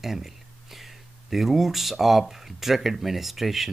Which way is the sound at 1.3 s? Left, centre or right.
Centre.